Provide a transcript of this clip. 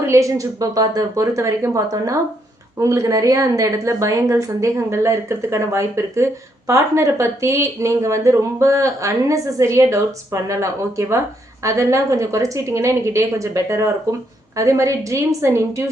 ரிலேஷன்ஷிப்பை பொறுத்த வரைக்கும் பார்த்தோன்னா உங்களுக்கு நிறையா அந்த இடத்துல பயங்கள், சந்தேகங்கள்லாம் இருக்கிறதுக்கான வாய்ப்பு இருக்குது. பார்ட்னரை பற்றி நீங்கள் வந்து ரொம்ப அன்னெசரியாக டவுட்ஸ் பண்ணலாம், ஓகேவா? அதெல்லாம் கொஞ்சம் குறைச்சிட்டிங்கன்னா இன்றைக்கி டே கொஞ்சம் பெட்டராக இருக்கும். அதே மாதிரி ட்ரீம்ஸ் அண்ட்